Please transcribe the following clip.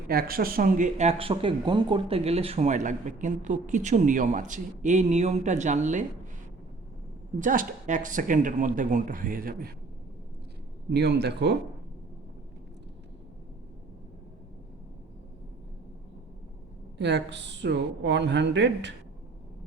100-র সঙ্গে 100কে গুণ করতে গেলে সময় লাগবে, কিন্তু কিছু নিয়ম আছে। এই নিয়মটা জানলে জাস্ট এক সেকেন্ডের মধ্যে গুণটা হয়ে যাবে। নিয়ম দেখো, 100, 100।